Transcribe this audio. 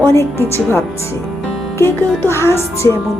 অনেক কিছু ভাবছে, কেউ কেউ তো হাসছে এমন।